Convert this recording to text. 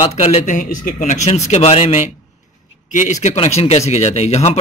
बात कर लेते हैं इसके कनेक्शंस के बारे में कि इसके कनेक्शन कैसे किए जाते हैं। यहाँ पर।